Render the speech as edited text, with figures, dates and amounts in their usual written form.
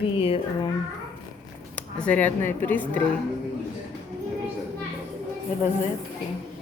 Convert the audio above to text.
Зарядний пристрій. Розетку.